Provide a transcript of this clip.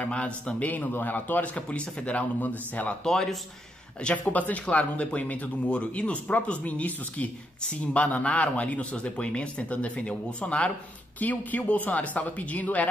Armadas também não dão relatórios, que a Polícia Federal não manda esses relatórios. Já ficou bastante claro no depoimento do Moro e nos próprios ministros que se embananaram ali nos seus depoimentos tentando defender o Bolsonaro, que o que o Bolsonaro estava pedindo era